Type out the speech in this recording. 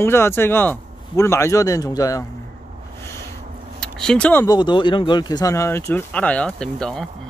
종자 자체가 물을 많이 줘야 되는 종자야. 신초만 보고도 이런 걸 계산할 줄 알아야 됩니다.